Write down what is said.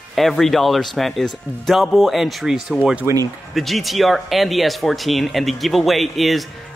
Every dollar spent is double entries towards winning the GTR and the S14, and the giveaway is